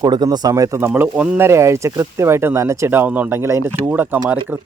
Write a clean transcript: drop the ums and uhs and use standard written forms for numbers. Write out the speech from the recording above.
കൊടുക്കുന്ന സമയത്ത് നമ്മൾ 1.5 ആഴ്ച കൃത്യമായിട്ട് നനച്ചിടാവുന്നുണ്ടെങ്കിൽ അതിന്റെ ചൂടൊക്കെ മാറി.